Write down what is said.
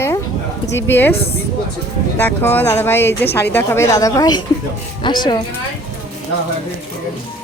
GBS দেখো দাদাভাই, এই যে শাড়ি দেখাবে দাদাভাই, আসো।